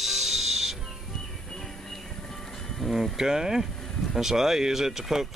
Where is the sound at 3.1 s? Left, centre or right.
Centre.